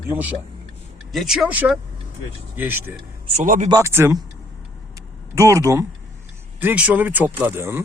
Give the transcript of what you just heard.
Yumuşa. Geçiyor mu şu an? Geçti. Geçti. Sola bir baktım. Durdum. Direksiyonu bir topladım.